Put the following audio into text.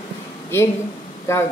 Egg का।